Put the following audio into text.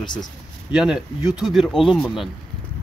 Yəni YouTuber olummu mən?